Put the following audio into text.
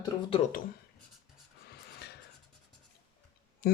Drutu.